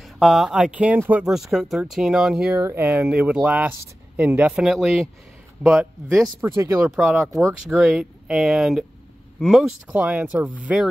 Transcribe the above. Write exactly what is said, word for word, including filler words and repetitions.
Uh, I can put VersaCoat thirteen on here and it would last indefinitely, but this particular product works great and most clients are very